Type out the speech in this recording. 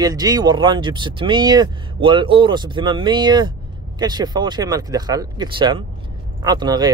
GLG والرنج ب 600 والاوروس ب 800. قال شوف أول شيء مالك دخل. قلت سام عطنا غير.